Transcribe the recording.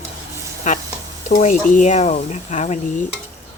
ผัดถ้วยเดียวนะคะวันนี้